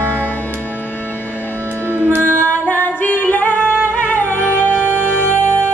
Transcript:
Malajile.